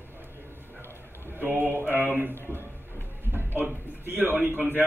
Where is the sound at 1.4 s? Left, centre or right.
Right.